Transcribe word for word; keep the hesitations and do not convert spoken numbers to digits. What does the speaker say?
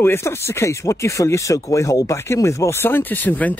If that's the case, what do you fill your soakaway hole back in with? Well, scientists invented